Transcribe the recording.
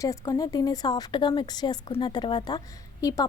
చేసుకొని దీన్ని సాఫ్ట్గా మిక్స్ చేసుకున్న తర్వాత ఈ